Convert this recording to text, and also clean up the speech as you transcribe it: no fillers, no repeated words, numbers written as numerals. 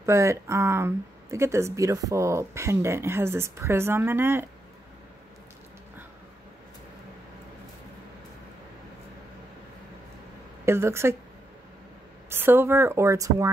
But look at this beautiful pendant. It has this prism in it. It looks like silver or it's worn.